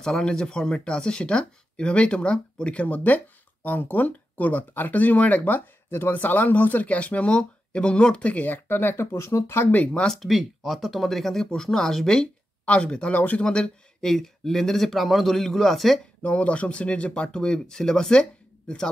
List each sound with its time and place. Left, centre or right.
0.0 s speech: centre
5.9 s speech: left
8.6 s speech: left
9.7 s speech: left
10.0 s speech: centre
10.3 s speech: centre
12.6 s speech: centre
13.4 s speech: centre
16.2 s speech: left